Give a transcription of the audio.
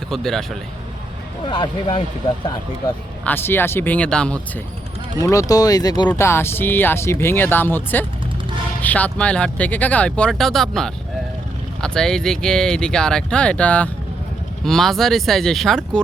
খদ্দের আসলে? 80 ভাঙছি, 80 80 80 ভেঙে দাম হচ্ছে। মূলত এই যে গরুটা 80 80 ভেঙে দাম হচ্ছে 7 মাইল হাট থেকে। কাকা, ওই পরেরটাও তো আপনার? আচ্ছা, এইদিকে আর একটা, এটা মাঝারি সাইজের ষাঁড়।